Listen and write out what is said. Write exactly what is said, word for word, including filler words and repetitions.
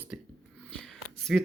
Світ.